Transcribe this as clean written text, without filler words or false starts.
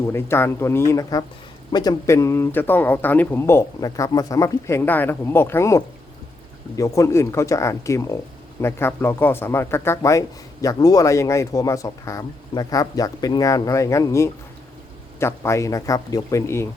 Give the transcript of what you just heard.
อยู่ในจานตัวนี้นะครับ ไม่จำเป็นจะต้องเอาตามที่ผมบอกนะครับมันสามารถพลิกแพลงได้นะผมบอกทั้งหมด เดี๋ยวคนอื่นเขาจะอ่านเกมออกนะครับ เราก็สามารถกักๆไว้ อยากรู้อะไรยังไงโทรมาสอบถามนะครับ อยากเป็นงานอะไรอย่างนั้นอย่างนี้ จัดไปนะครับ เดี๋ยวเป็นเอง